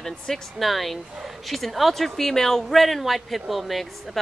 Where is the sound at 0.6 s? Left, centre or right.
Centre.